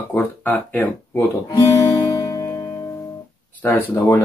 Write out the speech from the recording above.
Аккорд АМ. Вот он. Ставится довольно.